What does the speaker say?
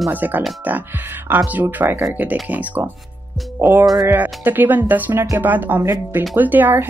मज़े का लगता है। आप ज़रूर ट्राई करके देखें इसको। और तकरीबन 10 मिनट के बाद ऑमलेट बिल्कुल तैयार है।